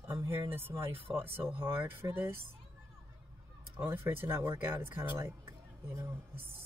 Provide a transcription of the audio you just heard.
I'm hearing that somebody fought so hard for this, only for it to not work out. It's kind of like, you know, it's